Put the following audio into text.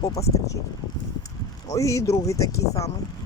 Попа стирчить. Ой, і другий такий самий.